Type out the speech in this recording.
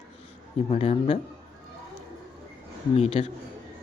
এবারে আমরা মেয়েটার।